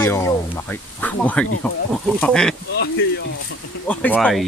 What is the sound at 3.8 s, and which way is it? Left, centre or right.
Speech, centre.